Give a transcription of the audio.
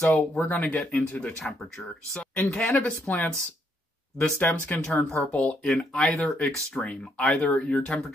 So we're going to get into the temperature. So in cannabis plants, the stems can turn purple in either extreme. Either your temperature